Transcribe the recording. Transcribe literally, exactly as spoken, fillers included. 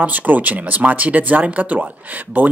ምስክሮችን የመስማት ሂደት ዛሬም ቀጥሏል።